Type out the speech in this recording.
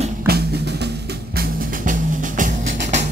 (no speech)